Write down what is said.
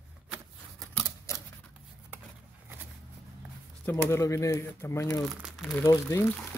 Este modelo viene de tamaño de 2 DIN.